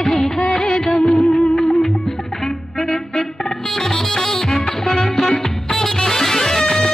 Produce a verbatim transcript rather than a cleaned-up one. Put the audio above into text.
हरदम।